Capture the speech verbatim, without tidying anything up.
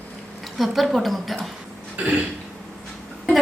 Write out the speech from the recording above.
Pepper போட்ட முட்டை. இந்த.